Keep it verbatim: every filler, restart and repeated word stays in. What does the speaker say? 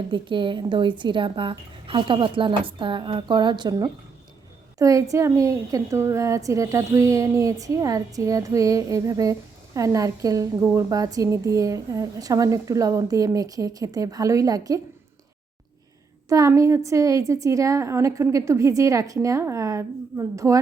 দিকে দই চিরা বা হালকা পাতলা নাস্তা করার জন্য। তো এই যে আমি কিন্তু চিড়েটা ধুয়ে নিয়েছি, আর চিড়া ধুয়ে এইভাবে নারকেল গুড় বা চিনি দিয়ে সামান্য একটু লবণ দিয়ে মেখে খেতে ভালোই লাগে। তো আমি হচ্ছে এই যে চিড়া অনেকক্ষণ কিন্তু ভিজিয়ে রাখি না, আর ধোয়ার।